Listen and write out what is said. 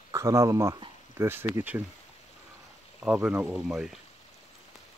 Kanalıma destek için abone olmayı,